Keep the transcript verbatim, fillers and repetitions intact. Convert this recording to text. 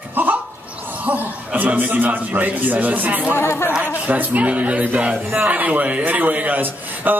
That's my Mickey Mouse impression. Yeah, that's, that's really, really bad. Anyway, anyway, guys. Uh,